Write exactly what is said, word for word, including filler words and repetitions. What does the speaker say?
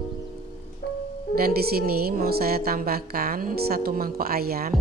Dan di sini mau saya tambahkan satu mangkok ayam.